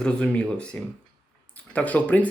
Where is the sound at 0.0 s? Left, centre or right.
Centre.